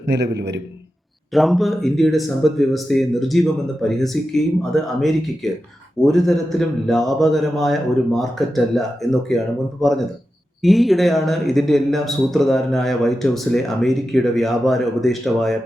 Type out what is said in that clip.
നിലവിൽ വരും. ട്രംപ് ഇന്ത്യയുടെ സമ്പദ് വ്യവസ്ഥയെ നിർജീവമെന്ന് പരിഹസിക്കുകയും അത് അമേരിക്കയ്ക്ക് ഒരു തരത്തിലും ലാഭകരമായ ഒരു മാർക്കറ്റല്ല എന്നൊക്കെയാണ് മുൻപ് പറഞ്ഞത്. ഈ ഇടെയാണ് ഇതിന്റെ എല്ലാം സൂത്രധാരനായ വൈറ്റ് ഹൗസിലെ അമേരിക്കയുടെ വ്യാപാര ഉപദേഷ്ടാവായ